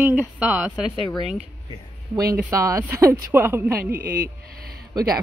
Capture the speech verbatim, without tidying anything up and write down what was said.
Wing sauce. Did I say ring? Yeah. Wing sauce, twelve ninety-eight. We got